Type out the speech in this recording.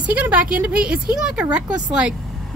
Is he going to back into people? Is he like a reckless, like...